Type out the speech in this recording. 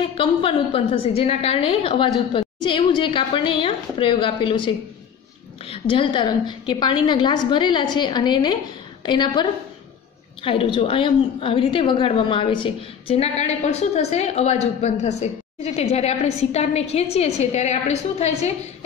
કંપન ઉત્પન્ન થશે, જેના કારણે અવાજ ઉત્પન્ન છે. એવું જ એક આપણને અહીંયા પ્રયોગ આપેલો છે. જલતરંગ, કે પાણીના ગ્લાસ ભરેલા છે અને એને એના પર આયરો જો અહીંયા આવી રીતે વગાડવામાં આવે છે, જેના કારણે પણ શું થશે? અવાજ ઉત્પન્ન થશે. એ રીતે જ્યારે આપણે સિતારને ખેંચીએ છીએ ત્યારે આપણે શું થાય છે?